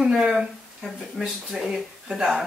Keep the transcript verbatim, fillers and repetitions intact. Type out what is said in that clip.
Toen uh, hebben we het met z'n tweeën gedaan.